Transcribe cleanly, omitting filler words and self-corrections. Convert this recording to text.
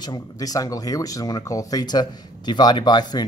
This angle here, which I'm going to call theta, divided by 300.